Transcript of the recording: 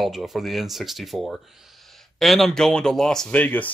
For the N64. And I'm going to Las Vegas.